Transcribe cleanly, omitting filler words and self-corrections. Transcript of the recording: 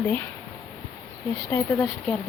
ಅದೇ ಎಷ್ಟಾಯ್ತದ ಅಷ್ಟು ಕೆರೆದೆ.